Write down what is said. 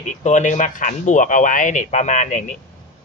อีกตัวหนึ่งมาขันบวกเอาไว้นี่ประมาณอย่างนี้